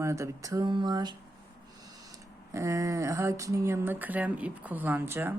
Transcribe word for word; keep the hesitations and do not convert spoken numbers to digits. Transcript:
Numarada bir tığım var. Ee, hakinin yanına krem ip kullanacağım.